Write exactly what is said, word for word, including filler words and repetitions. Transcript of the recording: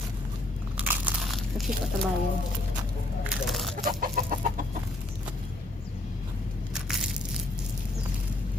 Kasi pataba yan.